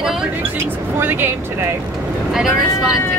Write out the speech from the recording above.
Predictions for the game today. I don't respond to